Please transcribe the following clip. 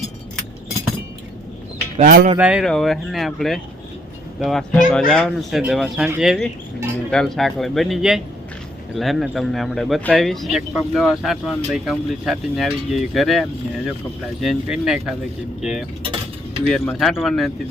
ચાલો ડાયરો, હવે છે ને આપણે દવા છાંટવા જવાનું છે. દવા છાંટી આવી અને તલ સાંકળે બની જાય એટલે હે ને તમને હમણાં બતાવીશ. એક પંપ દવા છાંટવાનું તો એ કમ્પ્લીટ છાંટીને આવી ગઈ ઘરે. અને જો કપડાં ચેન્જ કરી નાખ્યા હતા, કેમ કે તુવેરમાં છાંટવાની હતી.